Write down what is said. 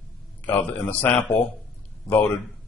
In the sample voted